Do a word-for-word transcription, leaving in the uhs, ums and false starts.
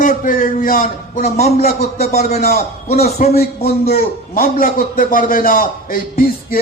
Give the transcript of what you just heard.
Trade union কোনো মামলা করতে পারবে না, কোনো শ্রমিক বন্ধু মামলা করতে পারবে না। এই বিষকে।